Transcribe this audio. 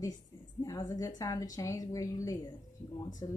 Distance. Now is a good time to change where you live. If you want to